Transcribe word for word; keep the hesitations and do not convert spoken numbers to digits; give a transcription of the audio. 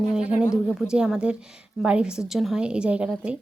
এখানে দুর্গাপুজোয় আমাদের বাড়ি বিসর্জন হয় এই জায়গাটাতেই।